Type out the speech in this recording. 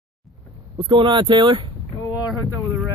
What's going on, Taylor? Oh, well, I hooked up with a red.